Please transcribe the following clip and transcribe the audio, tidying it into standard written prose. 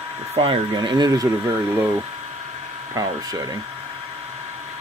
The fire again, and it is at a very low power setting.